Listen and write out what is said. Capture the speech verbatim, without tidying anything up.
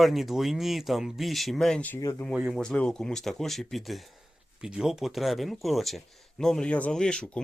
Двойні, там більші, менші. Я думаю, можливо, комусь також і під, під його потреби. Ну, коротше, номер я залишу. Кому